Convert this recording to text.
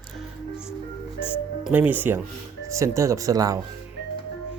ไม่มีเสียง center กับ surround.